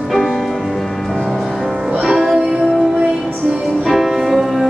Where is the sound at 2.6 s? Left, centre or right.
Centre.